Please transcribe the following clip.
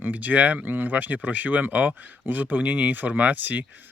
Gdzie właśnie prosiłem o uzupełnienie informacji.